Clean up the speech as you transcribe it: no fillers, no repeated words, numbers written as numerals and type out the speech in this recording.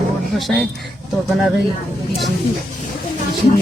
Vote বসায় তখন আর ওই বেশি।